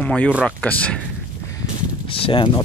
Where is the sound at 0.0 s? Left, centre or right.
Centre.